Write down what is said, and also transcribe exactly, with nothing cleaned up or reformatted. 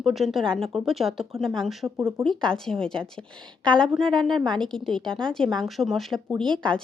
পর্যন্ত রান্না করব যতক্ষণ না মাংস পুরোপুরি কালচে হয়ে যাচ্ছে। কালাভুনা রান্নার মানে কিন্তু এটা না যে মাংস মশলা পুড়িয়ে কালচে।